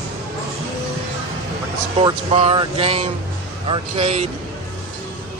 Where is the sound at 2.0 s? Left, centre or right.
Right.